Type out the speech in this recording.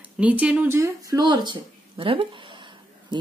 નીચેનું જે ફ્લોર છે, બરાબર?